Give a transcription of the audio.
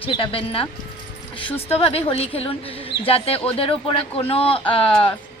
ছেটাবেন না, সুস্থভাবে হোলি খেলুন, যাতে ওদের ওপরে কোনো।